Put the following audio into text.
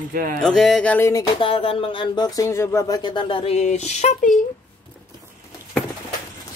Oke, kali ini kita akan mengunboxing sebuah paketan dari Shopee.